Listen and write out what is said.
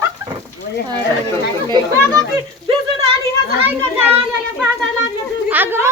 भिजून आली, ह्याचं आहे का काय आलेल्या भांडायला लागल्या दोघी. अगं.